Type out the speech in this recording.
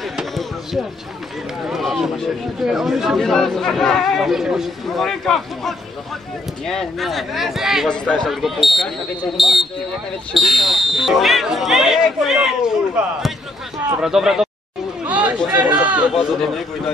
Nie, nie. Chyba zostajesz na drugą połówkę? Dobra, dobra, dobra. Prowadzę do niego i.